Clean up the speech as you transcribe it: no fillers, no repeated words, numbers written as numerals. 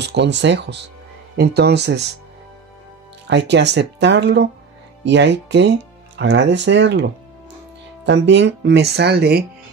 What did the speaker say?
Consejos. Entonces, hay que aceptarlo y hay que agradecerlo. También me sale.